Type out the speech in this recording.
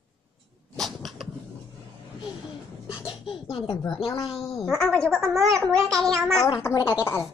Nyanyi to, Mbok, nek omahe. Heeh, kok njupuk kemul, kemule kene omah. Ora kemule kalau ketok lho.